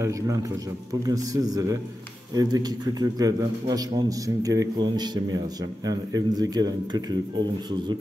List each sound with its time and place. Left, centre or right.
0.0 s a man's voice: centre